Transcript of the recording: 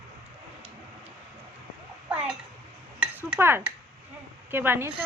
Super. কে বানিয়েছে?